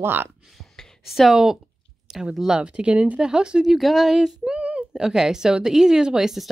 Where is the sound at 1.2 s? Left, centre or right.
Centre.